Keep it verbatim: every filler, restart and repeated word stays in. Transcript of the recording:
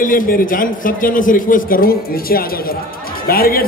लिए मेरी जान, सब जनों से रिक्वेस्ट कर रहा हूँ, नीचे आ जाओ जरा। बैरिकेड।